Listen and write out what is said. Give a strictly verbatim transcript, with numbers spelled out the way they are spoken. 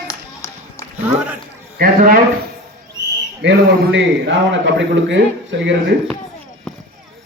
Catcher out. மேலும் ஒரு புள்ளி ராவண கபடி குழுக்கு செல்கிறது.